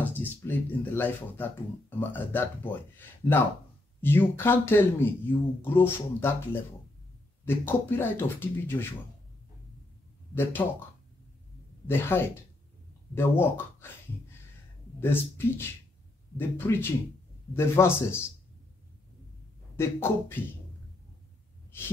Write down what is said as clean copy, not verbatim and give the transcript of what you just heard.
Displayed in the life of that boy. Now, you can't tell me you grow from that level. The copyright of TB Joshua, the talk, the height, the walk, the speech, the preaching, the verses, the copy.